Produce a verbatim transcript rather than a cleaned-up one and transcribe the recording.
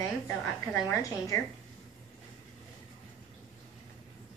So, because I want to change her.